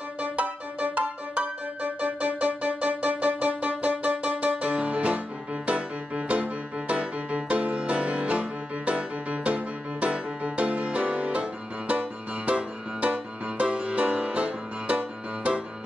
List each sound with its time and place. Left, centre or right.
0.2 s music: right